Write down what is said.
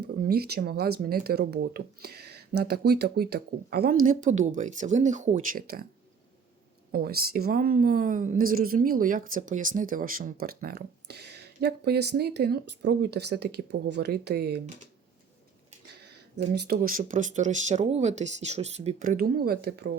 Міг чи могла змінити роботу на таку й таку й таку. А вам не подобається, ви не хочете. Ось, і вам не зрозуміло, як це пояснити вашому партнеру. Як пояснити? Ну, спробуйте все-таки поговорити, замість того, щоб просто розчаровуватись і щось собі придумувати про.